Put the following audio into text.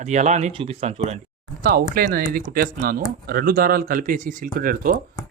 అది ఎలా అని చూపిస్తాను చూడండి. అంతా అవుట్లైన్ అనేది కుట్టేస్తున్నాను. రెండు దారాలు కలిపేసి సిల్క్ థ్రెడ్తో.